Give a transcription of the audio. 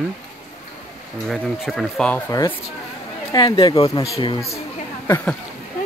We're going to trip and fall first. And there goes my shoes.